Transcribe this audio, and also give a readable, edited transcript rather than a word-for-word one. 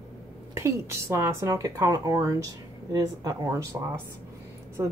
Peach slice, and I'll keep calling it orange. It is an orange slice. So